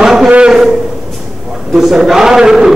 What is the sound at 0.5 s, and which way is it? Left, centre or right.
Speech, centre.